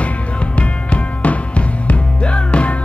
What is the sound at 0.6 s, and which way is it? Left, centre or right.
Music, left.